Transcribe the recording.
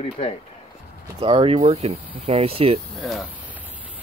Paint. It's already working. You can already see it. Yeah.